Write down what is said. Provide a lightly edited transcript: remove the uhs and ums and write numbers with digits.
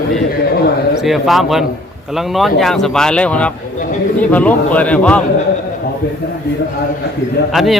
นี่ เสียฟาร์มเพิ่นกำลังนอนอย่างสบายเลยครับ นี่พัดลมเปิดให้พร้อม อันนี้